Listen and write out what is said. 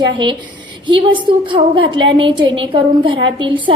आहे. ही वस्तू खाऊ घातल्याने जेणेकरून घरातील